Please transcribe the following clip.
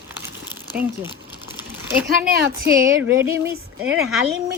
Thank you. এখানে আছে ready mix, Halim.